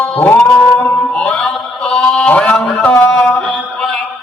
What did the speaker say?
ওম অয়ন্ত।